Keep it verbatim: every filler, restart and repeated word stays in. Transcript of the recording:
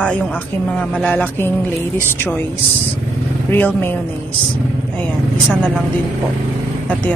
Yung aking mga malalaking Lady's Choice Real Mayonnaise. Ayan, isa na lang din po natira.